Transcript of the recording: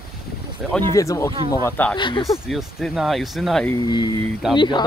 Oni wiedzą, o kim mowa, tak. Justyna i tam Michał.